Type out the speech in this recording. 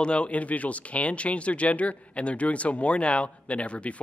Know, individuals can change their gender, and they're doing so more now than ever before.